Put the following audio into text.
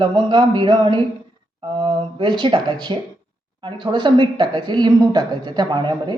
लवंगा, मिरं आणि वेलची टाकायची आहे आणि थोडंसं मीठ टाकायचं, लिंबू टाकायचं त्या पाण्यामध्ये.